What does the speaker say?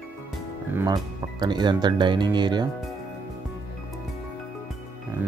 And మనకు పక్కన ఇదంతా dining area. And